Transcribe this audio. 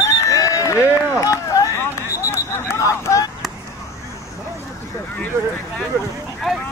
Yeah.